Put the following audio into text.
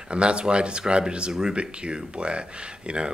And that's why I describe it as a Rubik cube, where, you know,